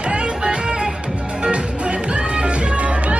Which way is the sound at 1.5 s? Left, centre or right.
Right.